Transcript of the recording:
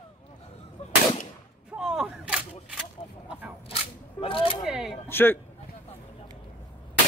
Oh. Okay. Shoot.